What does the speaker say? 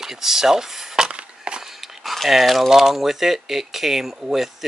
Itself, and along with it, it came with